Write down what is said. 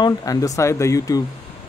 And this side the YouTube.